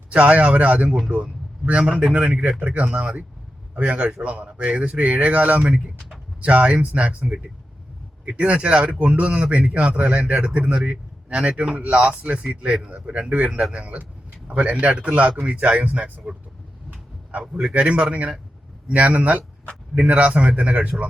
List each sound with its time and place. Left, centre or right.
0.1 s speech: right
0.9 s a man's voice: centre
1.1 s a man's voice: right
4.9 s speech: right
17.4 s a man's voice: centre
17.7 s speech: right